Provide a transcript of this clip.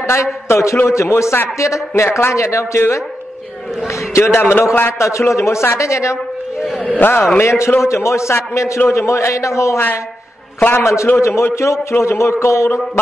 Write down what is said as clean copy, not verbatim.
ដៃទៅឆ្លោះជាមួយសត្វទៀត។ អ្នកខ្លះញាតិញោមជឿទេ? ជឿតែមនុស្សខ្លះទៅឆ្លោះជាមួយសត្វទេញាតិញោម? បាទ មានឆ្លោះជាមួយសត្វ មានឆ្លោះជាមួយអីហ្នឹងហូហែ។ ខ្លះមិនឆ្លោះជាមួយជ្រូក ឆ្លោះជាមួយគោនោះ។